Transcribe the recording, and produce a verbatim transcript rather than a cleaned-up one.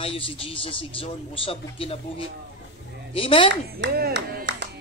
Ayo si Jesus, igsoon, usab og kinabuhi. Amen. Amen.